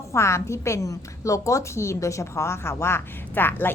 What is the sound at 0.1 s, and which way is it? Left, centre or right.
A woman's voice, left.